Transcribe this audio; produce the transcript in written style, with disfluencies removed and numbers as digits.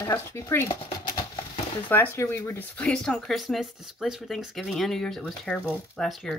The house to be pretty. Because last year we were displaced on Christmas, displaced for Thanksgiving and New Year's. It was terrible last year.